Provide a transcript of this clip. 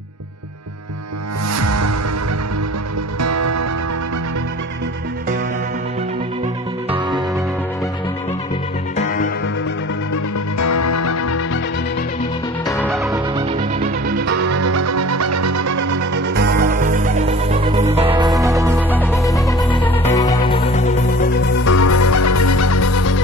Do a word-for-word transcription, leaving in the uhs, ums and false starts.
(no speech)